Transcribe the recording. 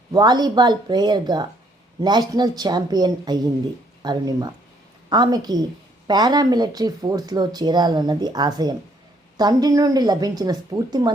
Volleyball ప్లేయర్గా national champion అయ్యింది అరుణిమ. ఆమెకి పారామిలిటరీ ఫోర్స్లో చేరాలన్నది ఆశయం. తండ్రి నుండి లభించిన స్ఫూర్తి.